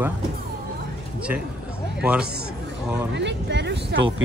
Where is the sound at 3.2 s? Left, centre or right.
Right.